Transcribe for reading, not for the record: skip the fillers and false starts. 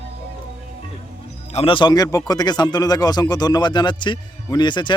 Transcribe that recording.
আমরা সংঘের পক্ষ থেকে শান্তনুদাকে অসংখ্য ধন্যবাদ জানাচ্ছি, উনি এসেছেন।